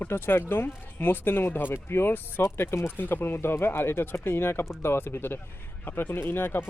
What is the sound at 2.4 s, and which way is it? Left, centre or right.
Speech, left.